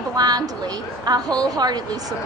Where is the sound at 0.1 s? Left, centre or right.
Right.